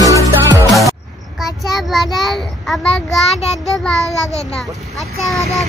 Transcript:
কাঁচা বাদাম আমার গান একদম ভালো লাগে না। কাঁচা বাদাম।